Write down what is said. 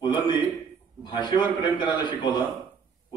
पुलंनी भाषेवर प्रेम करायला शिकवलं.